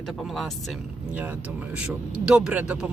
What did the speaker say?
Допомогла з цим. Я думаю, що добре допомогла.